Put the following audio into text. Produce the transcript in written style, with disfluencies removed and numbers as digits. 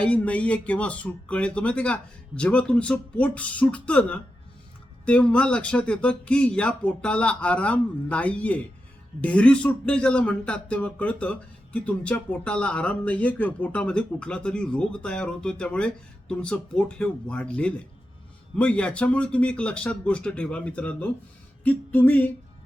नाहीये केव्हा कळेल माहिती का? जेव्हा तुमचं पोट सुटतं ना, तेव्हा लक्षात येतं की या पोटाला आराम नाहीये. ढेरी सुटणे ज्याला म्हणतात, तेव्हा कळतं की तुमच्या पोटाला आराम नाहीये किंवा पोटामध्ये कुठला तरी रोग तयार होतोय, त्यामुळे तुमचं पोट हे वाढलेलं आहे. मग याच्यामुळे तुम्ही एक लक्षात गोष्ट ठेवा मित्रांनो, की तुम्ही